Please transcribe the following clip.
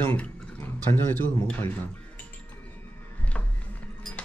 간장에 찍어서 먹어봐 일단.